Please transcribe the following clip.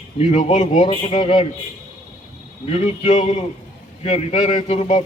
మీరు ఎవ్వరు కోరకున్నా కానీ నిరుద్యోగులు ఇక రిటైర్ అవుతారు మా.